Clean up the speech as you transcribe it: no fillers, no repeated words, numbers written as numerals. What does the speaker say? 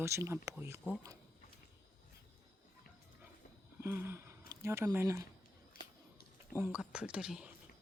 노지만 보이고, 여름에는 온갖 풀들이.